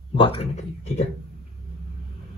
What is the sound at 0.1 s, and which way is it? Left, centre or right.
Speech, left.